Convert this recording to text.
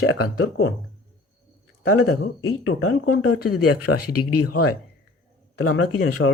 একান্তর কোণ। তাহলে দেখো, এই টোটাল কোণটা হচ্ছে যদি 180 ডিগ্রি হয়, তাহলে আমরা কি জানি?